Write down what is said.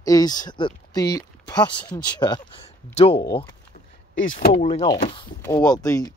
is that the passenger door is falling off, or well, the